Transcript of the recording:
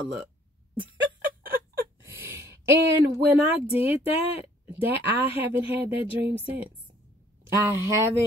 Up. And when I did that, I haven't had that dream since. I haven't.